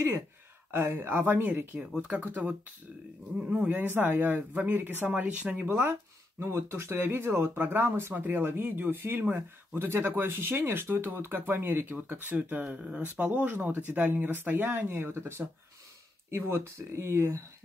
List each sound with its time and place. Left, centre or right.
0.7 s speech: right
5.7 s speech: right